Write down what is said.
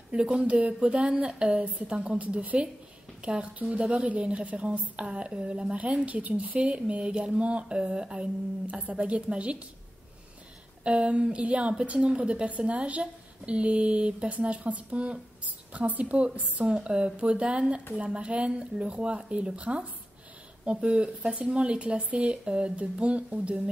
Le conte de Peau d'Âne, c'est un conte de fées, car tout d'abord il y a une référence à la marraine qui est une fée, mais également à sa baguette magique. Il y a un petit nombre de personnages. Les personnages principaux sont Peau d'Âne, la marraine, le roi et le prince. On peut facilement les classer de bons ou de